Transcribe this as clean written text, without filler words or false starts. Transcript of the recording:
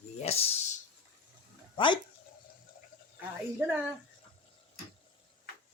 Yes! Right? Kainan na!